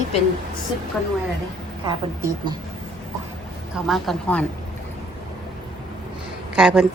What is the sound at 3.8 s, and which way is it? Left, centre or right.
Speech, centre.